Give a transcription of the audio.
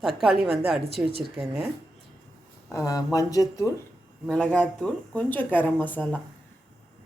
தக்காளி வந்து அடித்து வச்சுருக்கேங்க. மஞ்சத்தூள், மிளகாத்தூள், கொஞ்சம் கரம் மசாலா.